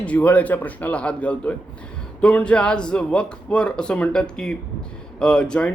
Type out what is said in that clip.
जिव्हाळ्याच्या प्रश्नाला हात घालतोय. तो म्हणजे आज वक्फवर असं म्हणतात की जॉईंट.